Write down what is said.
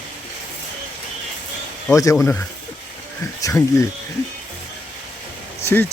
어제 오늘 전기.